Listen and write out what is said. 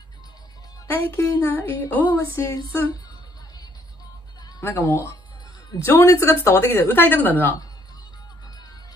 できないオアシス。なんかもう、情熱が伝わってきて歌いたくなるな。